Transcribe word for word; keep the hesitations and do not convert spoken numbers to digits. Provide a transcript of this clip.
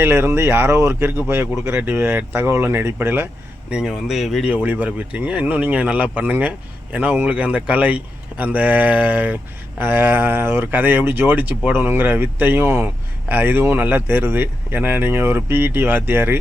இருந்து யாரோ ஒரு கிறுக்கு பைய கொடுக்குற டி- தகவலின் அடிப்படையில் நீங்கள் வந்து வீடியோ ஒளிபரப்பிட்டீங்க. இன்னும் நீங்கள் நல்லா பண்ணுங்கள். ஏன்னா உங்களுக்கு அந்த கலை, அந்த ஆஹ், ஒரு கதையை எப்படி ஜோடித்து போடணுங்கிற வித்தையும் ஆஹ், இதுவும் நல்லா தெரியுது. ஏன்னா நீங்கள் ஒரு பிஇடி வாத்தியார்.